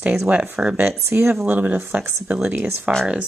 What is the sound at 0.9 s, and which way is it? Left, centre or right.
Speech, right.